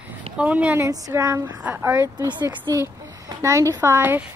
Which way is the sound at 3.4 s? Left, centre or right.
Right.